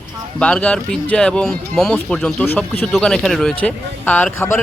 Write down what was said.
Burger, pizza এবং মোমোস পর্যন্ত সব কিছুর দোকান এখানে রয়েছে। আর খাবারের